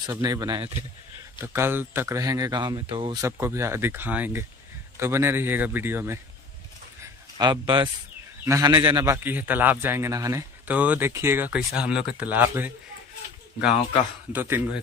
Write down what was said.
सब नहीं बनाए थे, तो कल तक रहेंगे गांव में तो वो सबको भी दिखाएंगे, तो बने रहिएगा वीडियो में। अब बस नहाने जाना बाकी है, तालाब जाएंगे नहाने। तो देखिएगा कैसा हम लोग का तालाब है गांव का, 2-3 गो है।